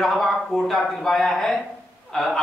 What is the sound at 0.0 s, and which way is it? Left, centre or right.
A man's voice, centre.